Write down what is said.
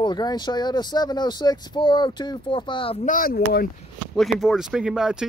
LaGrange Toyota, 706-402-4591. Looking forward to speaking back to